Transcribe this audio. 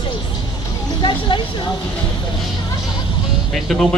Congratulations. Mit der Nummer